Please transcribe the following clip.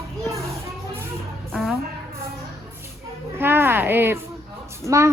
เอา ค่ะ มา